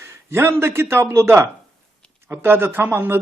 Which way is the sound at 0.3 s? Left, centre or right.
Right.